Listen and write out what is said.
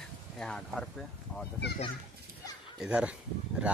यहाँ घर पे, और देख सकते हैं इधर।